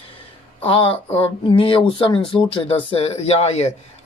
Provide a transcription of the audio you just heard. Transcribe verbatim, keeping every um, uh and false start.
A nije usamljen slučaj da se jaje